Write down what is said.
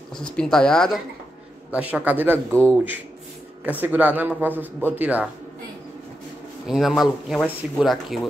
Essas pintaiadas da chocadeira Gold. Quer segurar não, mas posso tirar. Menina maluquinha vai segurar aqui.